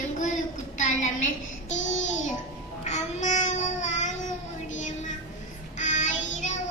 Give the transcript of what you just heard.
எங்களுக்கு குத்தாலமே. அம்மாவை வாங்க முடியுமா? 1000.